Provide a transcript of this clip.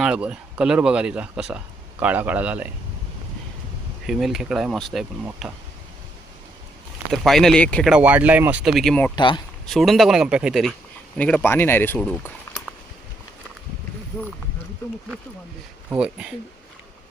नाळभर colour बघा तिचा कसा काळा काळा झालाय. फिमेल खेकडा आहे, मस्त आहे पण मोठा. तर फायनली एक खेकडा वाढला आहे मस्तपैकी मोठा. सोडून टाकू ना गंप्या काहीतरी, पण इकडं पाणी नाही रे सोडूक. होय.